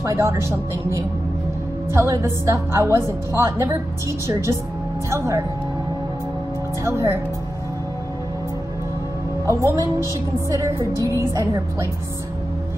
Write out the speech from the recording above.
My daughter something new. Tell her the stuff I wasn't taught. Never teach her, just tell her. Tell her. A woman should consider her duties and her place.